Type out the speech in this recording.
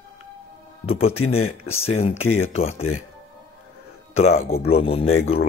După tine se încheie toate. Trag oblonul negru.